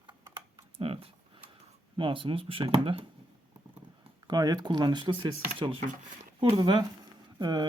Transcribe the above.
Evet. Mouse'umuz bu şekilde. Gayet kullanışlı, sessiz çalışıyor. Burada da